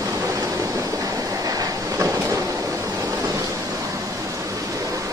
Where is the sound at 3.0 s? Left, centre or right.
Right.